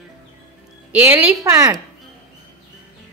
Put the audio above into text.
Elephant.